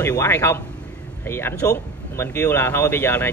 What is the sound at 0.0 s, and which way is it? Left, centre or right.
Speech, centre.